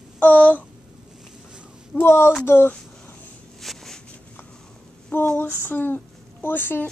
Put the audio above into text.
我的不是。